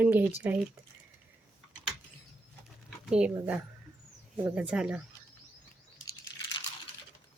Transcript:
घ्यायचे आहेत. हे बघा, हे बघा, झालं.